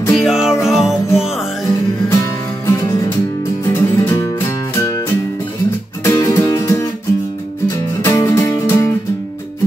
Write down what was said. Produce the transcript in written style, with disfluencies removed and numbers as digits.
We are all one.